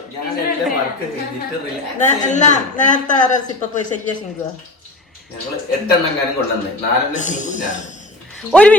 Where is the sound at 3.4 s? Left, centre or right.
Left.